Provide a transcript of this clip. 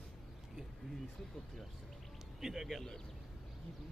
জিনিস কোথেকে আসছে? এটা গেল এখন।